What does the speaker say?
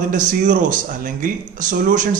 അതിന്റെ സീറോസ് അല്ലെങ്കിൽ സൊല്യൂഷൻസ്.